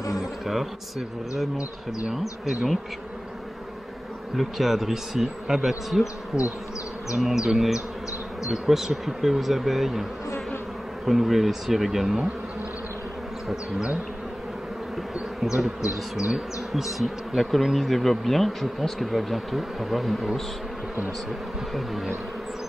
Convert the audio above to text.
Du nectar, c'est vraiment très bien. Et donc, le cadre ici à bâtir pour vraiment donner de quoi s'occuper aux abeilles, renouveler les cires également, pas plus mal. On va le positionner ici. La colonie se développe bien, je pense qu'elle va bientôt avoir une hausse pour commencer à faire du miel.